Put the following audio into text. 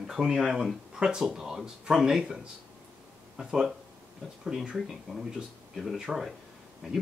Coney Island pretzel dogs from Nathan's. I thought, that's pretty intriguing. Why don't we just give it a try? Now, you